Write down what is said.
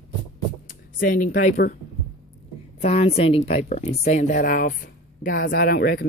Sanding paper, fine sanding paper, and sand that off. Guys, I don't recommend.